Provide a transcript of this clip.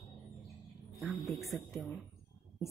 आप देख सकते हो।